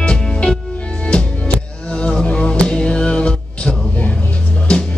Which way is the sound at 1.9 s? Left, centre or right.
Left.